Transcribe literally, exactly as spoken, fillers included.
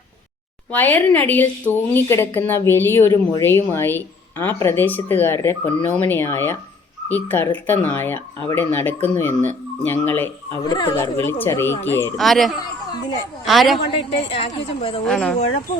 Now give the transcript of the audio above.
വയറിനടിയിൽ തൂങ്ങിക്കിടക്കുന്ന വലിയൊരു മുഴയുമായി ആ പ്രദേശത്തുകാരുടെ പൊന്നോമനയായ ഈ കറുത്ത നായ അവിടെ നടക്കുന്നു എന്ന് ഞങ്ങളെ അവിടുത്തുകാർ വിളിച്ചറിയിക്കുകയായിരുന്നു. ആര്? ആരാ? കൊണ്ടിട്ട് ആക്കി പോയത് ഒരു കുഴപ്പം.